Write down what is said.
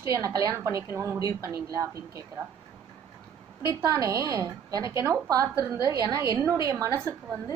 என்னை கல்யாணம் பண்ணிக்கணும்னு முடிவு பண்ணீங்களா அப்படின்னு கேட்குறா. இப்படித்தானே எனக்கு என்னவோ பார்த்துருந்து, ஏன்னா என்னுடைய மனசுக்கு வந்து.